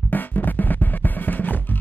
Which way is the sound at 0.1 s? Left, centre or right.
Left.